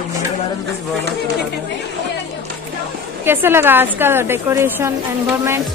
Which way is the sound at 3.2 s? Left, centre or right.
Centre.